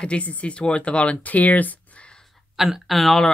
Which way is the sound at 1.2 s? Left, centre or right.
Left.